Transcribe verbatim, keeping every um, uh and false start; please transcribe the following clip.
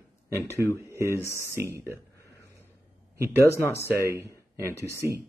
and to his seed. He does not say, and to seed.